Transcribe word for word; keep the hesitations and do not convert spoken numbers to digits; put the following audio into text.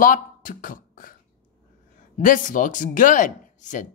Lot to cook. This looks good, said.